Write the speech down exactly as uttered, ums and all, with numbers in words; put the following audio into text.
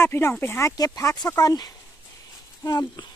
พี่น้องไปหาเก็บผักซะก่อน เอ่อ